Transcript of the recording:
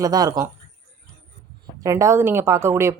தான் இருக்கும். ரெண்டாவது நீங்கள் பார்க்கக்கூடிய.